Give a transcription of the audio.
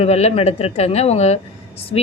வெல்லம் எடுத்திருக்கேங்க. உங்கள்.